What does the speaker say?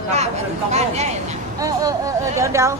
เออ เดี๋ยว